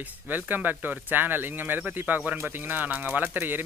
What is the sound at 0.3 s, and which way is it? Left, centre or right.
Speech, right.